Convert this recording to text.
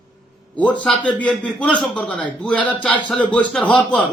ওর সাথে বিএনপির কোনো সম্পর্ক নাই। 2004 সালে বহিষ্কার হওয়ার পর।